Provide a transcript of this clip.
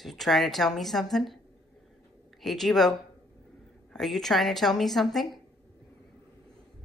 You trying to tell me something? Hey, Jibo, are you trying to tell me something?